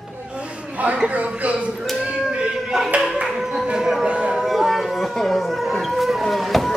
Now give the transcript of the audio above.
Pine Grove goes green, baby!